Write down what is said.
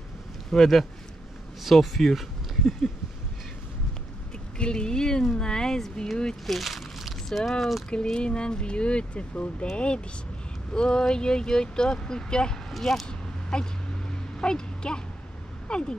Ve de so fur. Clean, nice beauty. So clean and beautiful, baby. Oy oy oy, tokuta. Yes. Hadi. Hadi gel. Hadi.